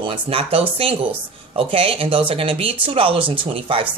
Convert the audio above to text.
Ones, not those singles, okay? And those are going to be $2.25.